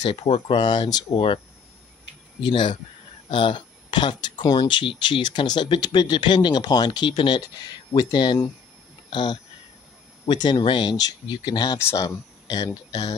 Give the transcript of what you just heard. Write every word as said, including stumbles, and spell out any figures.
Say pork rinds or, you know, uh, puffed corn cheese, cheese kind of stuff. But, but depending upon keeping it within, uh, within range, you can have some and, uh,